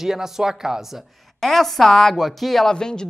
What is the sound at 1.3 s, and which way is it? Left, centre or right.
A man's voice, centre.